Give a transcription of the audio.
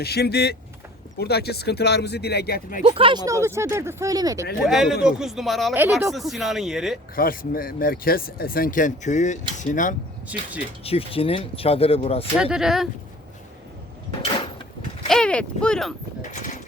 Şimdi buradaki sıkıntılarımızı dile getirmek istiyorum Bu kaç nolu ablacığım. çadırdı söylemedik. Bu 59 numaralı 59. Karslı Sinan'ın yeri. Kars Merkez Esenkent Köyü Sinan Çiftçi. Çiftçi'nin çadırı burası. Çadırı. Evet, buyurun.